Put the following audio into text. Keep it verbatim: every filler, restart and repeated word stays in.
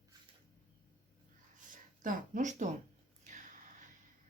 Так, ну что,